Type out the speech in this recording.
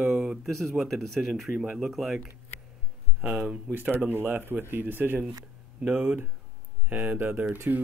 So this is what the decision tree might look like. We start on the left with the decision node, and there are two